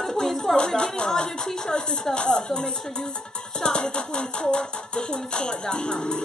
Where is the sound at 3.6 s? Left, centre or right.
Left.